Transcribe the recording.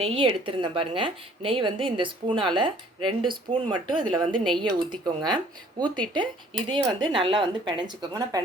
நெய் எடுத்திருந்தேன் பாருங்கள். நெய் வந்து இந்த ஸ்பூனால் 2 ஸ்பூன் மட்டும் இதில் வந்து நெய்யை ஊற்றிக்கோங்க. ஊற்றிட்டு இதையும் வந்து நல்லா வந்து பிணைஞ்சிக்கோங்க. நான்.